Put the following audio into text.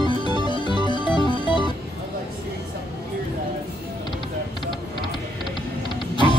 I was like seeing something here that I looked at something wrong with it.